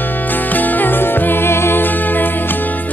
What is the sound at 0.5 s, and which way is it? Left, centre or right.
Music, left.